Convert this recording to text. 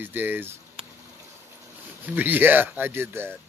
These days. But yeah, I did that.